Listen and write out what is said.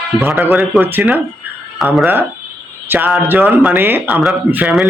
ঘটা করে করছি না, আমরা চারজন, মানে আমরা ফ্যামিলি।